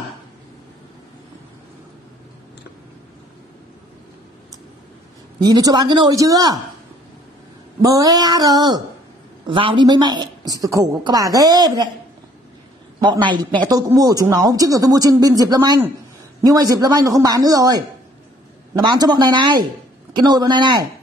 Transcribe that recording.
Nhìn thấy chỗ bán cái nồi chưa? BR. Vào đi mấy mẹ. Tôi khổ các bà ghê vậy đấy. Bọn này thì mẹ tôi cũng mua của chúng nó. Hôm trước rồi tôi mua trên bên Diệp Lâm Anh. Nhưng mà Diệp Lâm Anh nó không bán nữa rồi. Nó bán cho bọn này này. Cái nồi bọn này này.